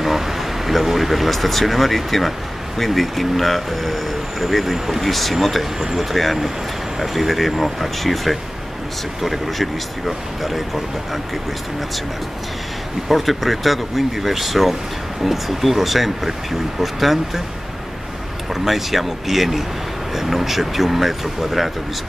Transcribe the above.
I lavori per la stazione marittima, quindi prevedo in pochissimo tempo, 2 o 3 anni, arriveremo a cifre nel settore crocieristico da record anche questo nazionale. Il porto è proiettato quindi verso un futuro sempre più importante, ormai siamo pieni, non c'è più un metro quadrato di